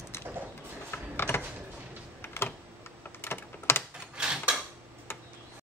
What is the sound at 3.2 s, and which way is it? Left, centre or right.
Typing, left.